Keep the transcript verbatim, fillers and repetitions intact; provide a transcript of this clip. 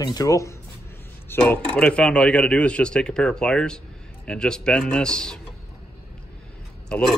Tool. So what I found, all you gotta do is just take a pair of pliers and just bend this a little.